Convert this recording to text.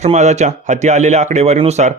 माझाच्या हाती आलेल्या आकडेवारीनुसार.